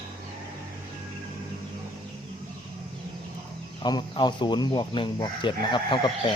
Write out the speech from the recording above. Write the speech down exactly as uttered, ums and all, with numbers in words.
เอาเอาศูนย์บวกหนึ่งบวกเจ็ดนะครับ เท่ากับแปด